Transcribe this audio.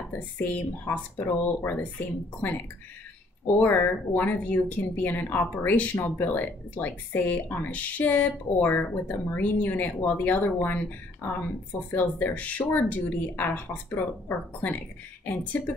The same hospital or the same clinic. Or one of you can be in an operational billet, like say on a ship or with a Marine unit, while the other one fulfills their shore duty at a hospital or clinic. And typically,